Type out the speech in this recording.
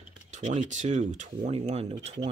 22, 21, no 20.